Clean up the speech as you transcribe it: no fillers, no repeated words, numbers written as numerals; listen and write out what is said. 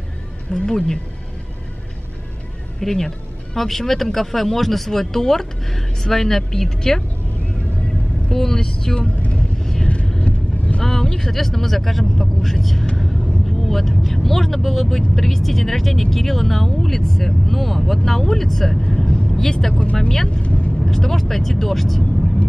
В будни. Или нет? В общем, в этом кафе можно свой торт, свои напитки полностью. А у них, соответственно, мы закажем покушать. Вот. Можно было бы провести день рождения Кирилла на улице, но вот на улице есть такой момент, что может пойти дождь.